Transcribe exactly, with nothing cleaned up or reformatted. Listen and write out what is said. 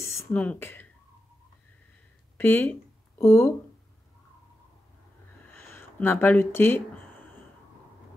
Donc P, O, on n'a pas le T.